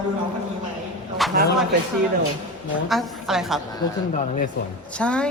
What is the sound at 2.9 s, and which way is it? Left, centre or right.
Speech, centre.